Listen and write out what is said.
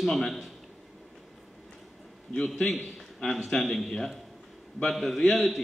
Moment, you think I'm standing here, but the reality